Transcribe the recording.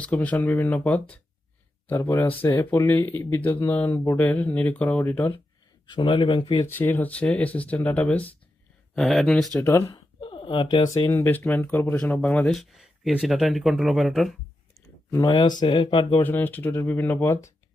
Commission বিভিন্ন পদ। তারপরে আছে পল্লী বিদ্যুৎ উন্নয়ন বোর্ডের নিরীক্ষক অডিটর, সোনালী ব্যাংক পিএলসির হচ্ছে assistant database administrator. আটে আছে investment corporation of Bangladesh PLC data entry control operator. নয় আছে পাট গবেষণা ইনস্টিটিউটের বিভিন্ন পদ।